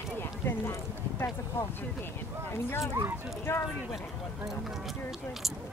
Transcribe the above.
Then that's a call for I mean, they're already winning. Seriously?